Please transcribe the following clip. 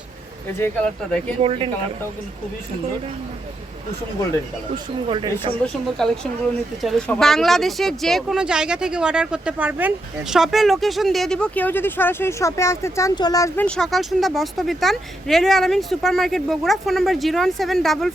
এই যে কালারটা দেখেন, Golden। কালারটাও কিন্তু খুবই সুন্দর, কুসুম গোল্ডেন কালার। কুসুম গোল্ডেন। এই সুন্দর সুন্দর কালেকশনগুলো নিতে চাইলে সবার আগে বাংলাদেশের যে কোনো জায়গা থেকে অর্ডার করতে পারবেন। শপের লোকেশন দিয়ে দিব, কেউ যদি সরাসরি শপে আসতে চান চলে আসবেন। সকাল সন্ধ্যা বস্ত্রবিতান, railway Alamin super market, Bogura. Phone number 017।